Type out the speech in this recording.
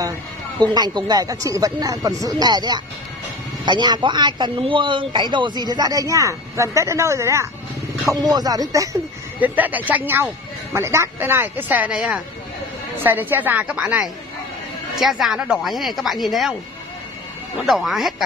Cùng ngành cùng nghề các chị vẫn còn giữ nghề đấy ạ. Cả nhà có ai cần mua cái đồ gì thì ra đây nhá. Gần Tết đến nơi rồi đấy ạ. Không mua giờ đến Tết, đến Tết lại tranh nhau mà lại đắt. Đây này, cái xè này à. Xè này che già các bạn này. Che già nó đỏ như này các bạn nhìn thấy không? Nó đỏ hết cả.